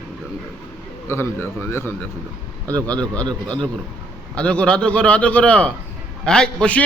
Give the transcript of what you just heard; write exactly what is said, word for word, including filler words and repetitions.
ওখানে যাও, ওখানে যাও, ওখানে যাও, ওখানে যাও। আদর করো, আদর করো, আদর করো, আদর করো, আদর করো, আদর করো, আদর করো। এই বসি।